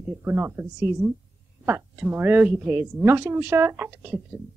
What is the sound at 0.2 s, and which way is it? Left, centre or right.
A woman's voice, right.